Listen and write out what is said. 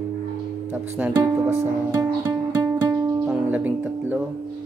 Tapos nandito ka sa pang 13.